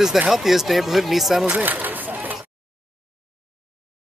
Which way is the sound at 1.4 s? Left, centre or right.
Right.